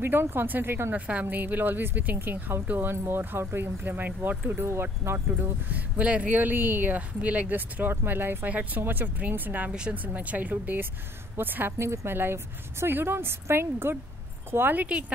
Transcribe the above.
We don't concentrate on our family. We'll always be thinking how to earn more, how to implement, what to do, what not to do. Will I really be like this throughout my life? I had so much of dreams and ambitions in my childhood days. What's happening with my life? So you don't spend good quality time.